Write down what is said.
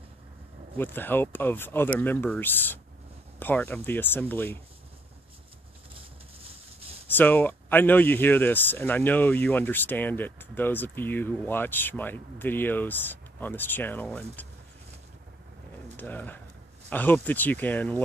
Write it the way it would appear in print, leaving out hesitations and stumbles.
with the help of other members, part of the assembly. So I know you hear this, and I know you understand it, those of you who watch my videos on this channel, and I hope that you can